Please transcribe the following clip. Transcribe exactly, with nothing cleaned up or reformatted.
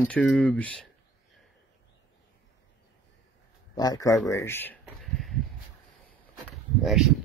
Tubes, lot of carburetors. Actually,